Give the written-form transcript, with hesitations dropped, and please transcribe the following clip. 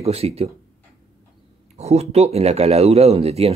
Cosito, justo en la caladura donde tiene.